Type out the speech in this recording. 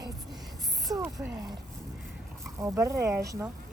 Супер! Обережно.